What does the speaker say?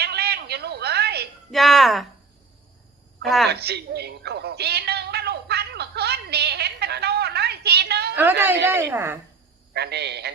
ข็งแรงอยู่ลูกเอ้ย จ้า ค่ะ ของเพิ่น 41 41 นะลูก พันเมื่อคืนนี่เห็นเป็นโตเลย 41 เอาได้ ได้ค่ะ อันนี้ อัน